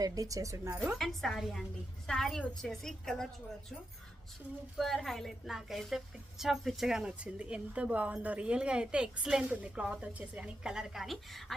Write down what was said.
Red ఇచ్చేస్తున్నారు. And sari అండి, శారీ వచ్చేసి కలర్ చూడొచ్చు, సూపర్ హైలైట్. నాకైతే పిచ్చ పిచ్చగా నచ్చింది, ఎంత బాగుందో రియల్గా అయితే ఎక్సలెంట్ ఉంది క్లాత్ వచ్చేసి కానీ కలర్ కానీ.